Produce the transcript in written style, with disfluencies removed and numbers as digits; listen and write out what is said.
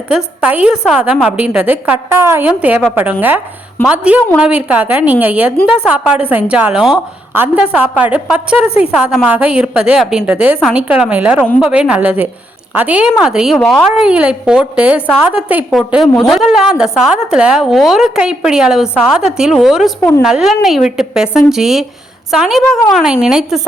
தயிர் சாதம் அப்படின்றது கட்டாயம் தேவைப்படுங்க. மதிய உணவிற்காக நீங்கள் எந்த சாப்பாடு செஞ்சாலும் அந்த சாப்பாடு பச்சரிசி சாதமாக இருப்பது அப்படின்றது சனிக்கிழமையில ரொம்பவே நல்லது. அதே மாதிரி வாழை இலை போட்டு சாதத்தை போட்டு முதல்ல அந்த சாதத்தில் ஒரு கைப்பிடி அளவு சாதத்தில் ஒரு ஸ்பூன் நல்லெண்ணெய் விட்டு பிசைஞ்சு சனி பகவானை நினைத்து.